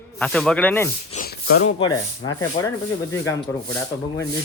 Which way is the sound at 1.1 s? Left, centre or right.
Left.